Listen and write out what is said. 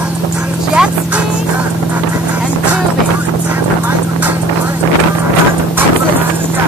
Jet ski and tubing. And since